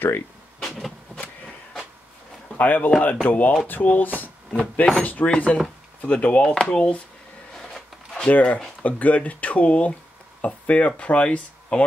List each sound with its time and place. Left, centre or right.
0.6 s vehicle: centre
2.6 s speech: left
4.5 s speech: left
7.6 s a sound: centre
8.3 s speech: left